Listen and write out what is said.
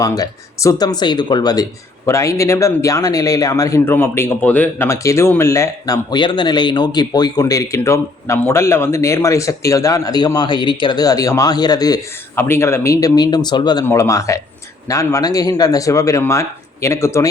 சுத்தம் செய்து கொள்வது. ஒரு 5 நிமிடம் தியான நிலையில் அமர்கின்றோம் அப்படிங்கும் போது நமக்கு எதுவும் இல்லை, நம் உயர்ந்த நிலையை நோக்கி போய் கொண்டிருக்கின்றோம். நம் உடலில் வந்து நேர்மறை சக்திகள் தான் அதிகமாக இருக்கிறது, அதிகமாகிறது அப்படிங்கிறத மீண்டும் மீண்டும் சொல்வதன் மூலமாக நான் வணங்குகின்ற அந்த சிவபெருமான் எனக்கு துணை.